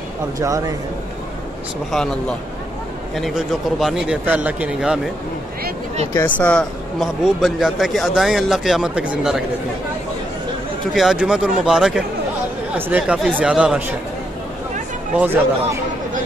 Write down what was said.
अब जा रहे हैं। सुबहान अल्लाह, यानी कोई जो कुर्बानी देता है अल्लाह की निगाह में वो कैसा महबूब बन जाता है कि अदाएँ अल्लाह क़यामत तक ज़िंदा रख देती हैं। चूँकि आज जुम्अतुल मुबारक है इसलिए काफ़ी ज़्यादा रश है, बहुत ज़्यादा रश।